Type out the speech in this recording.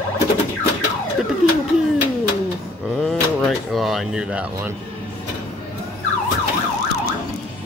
Pew, pew, pew. All right. Oh, I knew that one.